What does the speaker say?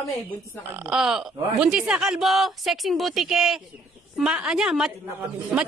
Buntis na kalbo. Oh, buntis na kalbo, sexing butike. Ma, anya,